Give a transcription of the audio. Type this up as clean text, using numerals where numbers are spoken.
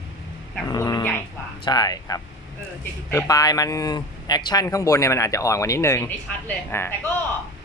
แต่โคนมันใหญ่กว่า ใช่ครับ เออ7.8 คือปลายมัน action ข้างบนเนี่ยมันอาจจะอ่อนกว่านิดนึง เห็นได้ชัดเลย แต่ก็